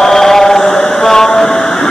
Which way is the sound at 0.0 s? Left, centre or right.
Centre.